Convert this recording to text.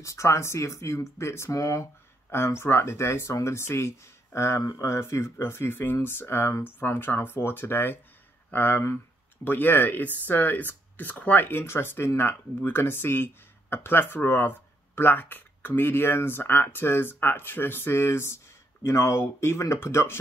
Try and see a few bits more throughout the day. So I'm going to see a few things from Channel 4 today. But yeah, it's quite interesting that we're going to see a plethora of black comedians, actors, actresses, you know, even the production.